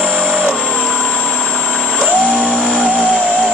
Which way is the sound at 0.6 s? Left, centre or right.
Centre.